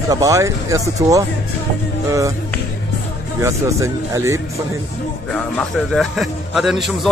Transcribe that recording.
Dabei, erste Tor. Wie hast du das denn erlebt von hinten? Ja, hat er nicht umsonst.